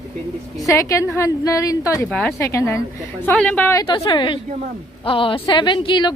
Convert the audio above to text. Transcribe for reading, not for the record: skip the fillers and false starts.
Depende sa kilo. Second hand na rin to, di ba? Second hand. So, halimbawa ito, sir. Niya, ma'am. Oo, 7 kilo.